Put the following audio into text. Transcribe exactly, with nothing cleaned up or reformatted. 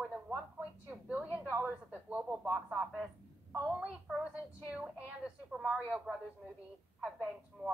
Than one point two billion dollars at the global box office. Only Frozen two and the Super Mario Brothers movie have banked more.